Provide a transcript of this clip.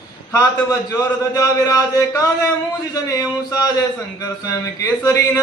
हाथ वज्र और ध्वजा विराजै, कांधे मूज जनेऊ साजै। शंकर स्वयं केसरी।